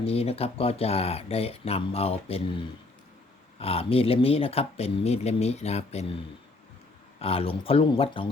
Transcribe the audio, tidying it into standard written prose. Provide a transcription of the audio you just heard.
นี้นะครับก็จะได้นำเอาเป็น มีดเล่มนี้นะครับ เป็นมีดเล่มนี้นะเป็น หลวงพ่อลุ่งวัดหนอง